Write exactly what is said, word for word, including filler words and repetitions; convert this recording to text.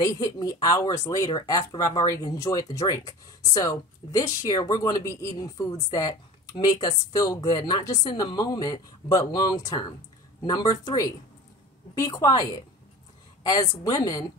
They hit me hours later after I've already enjoyed the drink. So this year, we're going to be eating foods that make us feel good, not just in the moment, but long term. Number three, be quiet. As women,